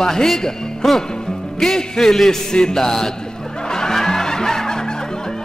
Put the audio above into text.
Barriga? Que felicidade!